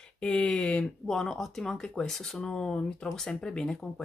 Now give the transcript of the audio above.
E buono, ottimo anche questo, mi trovo sempre bene con questo.